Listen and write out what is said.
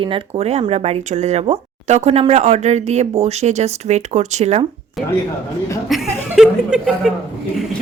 Dinner করে আমরা বাড়ি চলে যাব। তখন আমরা অর্ডার দিয়ে বসে জাস্ট ওয়েট করছিলাম। দাঁড়িয়ে খা, দাঁড়িয়ে খা।